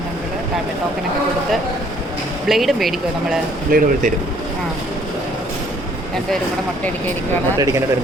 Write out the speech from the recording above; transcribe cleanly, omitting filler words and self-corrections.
ഞങ്ങൾ ടോക്കണൊക്കെ കൊടുത്ത് ബ്ലേഡും മേടിക്കുമോ നമ്മൾ? ബ്ലേഡ് വഴി തരും. ആ, രണ്ടുപേരും കൂടെ മുട്ടയടിക്കാതിരിക്കുകയാണ്. മുട്ട അടിക്കാനായിട്ട്.